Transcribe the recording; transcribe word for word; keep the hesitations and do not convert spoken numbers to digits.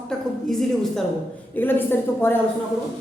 খুব ইজিলি বুঝতে পারবো। এগুলো বিস্তারিত পরে আলোচনা করবো।